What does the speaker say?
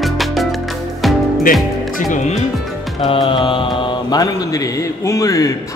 네, 지금 많은 분들이 우물.